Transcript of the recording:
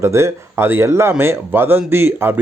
அது எல்லாமே வதந்தி.